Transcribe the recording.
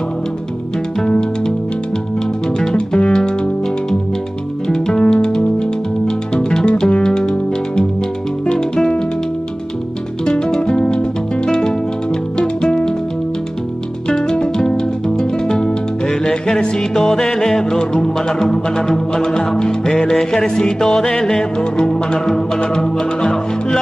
El ejército del Ebro, rumba la rumba la rumba la. El ejército del Ebro, rumba la rumba la rumba la.